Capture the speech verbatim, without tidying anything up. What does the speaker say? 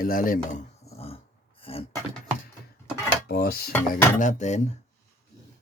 Ilalim, oh. Oh, ayan. Tapos, ang gagawin natin,